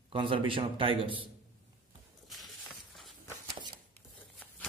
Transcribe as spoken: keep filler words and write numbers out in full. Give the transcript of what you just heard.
Conservation of tigers.